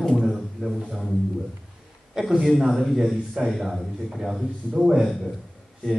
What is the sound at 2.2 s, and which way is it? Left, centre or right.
A man's voice, centre.